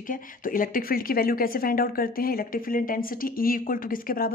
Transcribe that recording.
ठीक है, तो इलेक्ट्रिक फील्ड की वैल्यू कैसे फाइंड आउट करते हैं? Electric field intensity E equal to किसके बराबर?